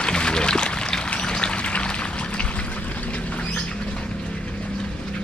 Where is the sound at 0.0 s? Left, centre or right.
Left.